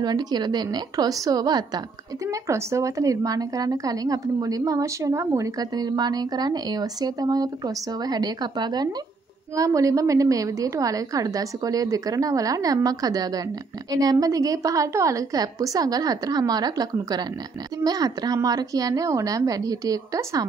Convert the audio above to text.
යාළුවන්ට කියලා දෙන්නේ cross over අතක්. ඉතින් මේ ක්‍රොස් ඕවර් අත නිර්මාණය කරන්න කලින් අපිට මුලින්ම අවශ්‍ය වෙනවා මූලික අත නිර්මාණය කරන්න. ඒ ඔස්සේ තමයි අපි ක්‍රොස් ඕවර් හැඩය කපාගන්නේ. ඔයා මුලින්ම මෙන්න මේ විදිහට ඔයාලගේ කඩදාසි කොලය දෙකර නවලා නැම්මක් හදාගන්න. ඒ නැම්ම දිගේ පහළට ඔයාලගේ කැප්පුස අඟල් 4.5ක් ලකුණු කරන්න. ඉතින් මේ 4.5 කියන්නේ ඕනෑම වැඩිහිටියෙක්ට.